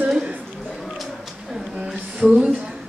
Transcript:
Food.